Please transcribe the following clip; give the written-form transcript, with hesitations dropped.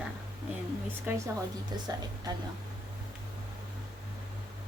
Ayan, may scars ako dito sa, ano.